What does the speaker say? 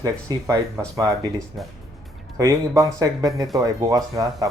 SLEX C5, mas mabilis na. So yung ibang segment nito ay bukas na.